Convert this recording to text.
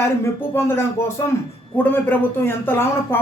మెప్పు పొందడం కోసం కూటమి ప్రభుత్వం ఎంతలావున.